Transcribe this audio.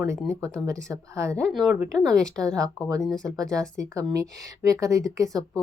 ಕೊತ್ತಂಬರಿ ಸೊಪ್ಪು. ಆದರೆ ನೋಡಿಬಿಟ್ಟು ನಾವು ಎಷ್ಟಾದರೂ ಹಾಕ್ಕೊಬೋದು, ಇನ್ನೂ ಸ್ವಲ್ಪ ಜಾಸ್ತಿ ಕಮ್ಮಿ ಬೇಕಾದ್ರೆ ಇದಕ್ಕೆ ಸೊಪ್ಪು.